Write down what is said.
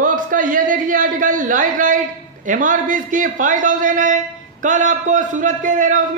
Box का ये देखिए article light right, MRP इसकी 5000 है। कल आपको सूरत के वेयर हाउस।